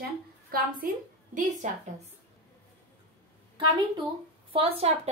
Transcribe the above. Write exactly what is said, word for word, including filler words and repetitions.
Comes in these chapters. Coming to first chapter.